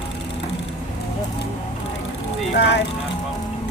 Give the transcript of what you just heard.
สี่กล้อง ห้ากล้อง